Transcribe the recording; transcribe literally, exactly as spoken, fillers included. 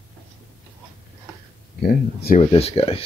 Okay, let's see what this guy